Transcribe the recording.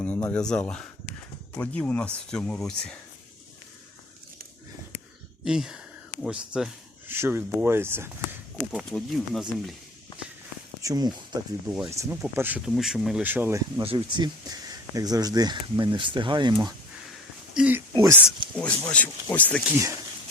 Вона нав'язала плодів у нас в цьому році. І ось це, що відбувається, купа плодів на землі. Чому так відбувається? Ну, по-перше, тому що ми лишали на живці, як завжди, ми не встигаємо. І ось бачимо, ось такі.